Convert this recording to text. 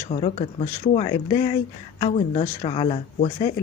مشاركة مشروع إبداعي أو النشر على وسائل.